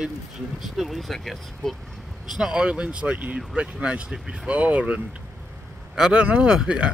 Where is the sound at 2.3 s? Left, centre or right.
Centre.